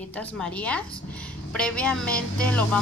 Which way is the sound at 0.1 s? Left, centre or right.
Centre.